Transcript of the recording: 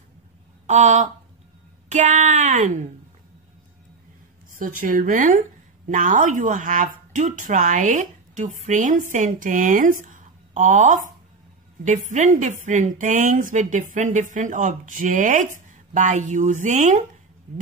A can. So children, now you have to try to frame sentence of different, different things with different, different objects by using